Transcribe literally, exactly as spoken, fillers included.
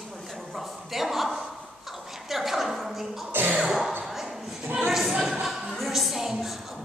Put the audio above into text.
We're gonna rough them up. Oh, heck, they're coming from the opera, right? And we're saying, we're saying, oh,